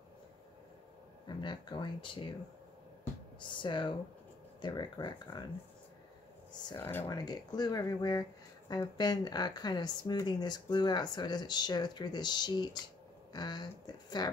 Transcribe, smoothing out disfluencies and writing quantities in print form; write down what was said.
I'm not going to sew the rickrack on. So I don't want to get glue everywhere. I've been kind of smoothing this glue out so it doesn't show through this sheet, the fabric.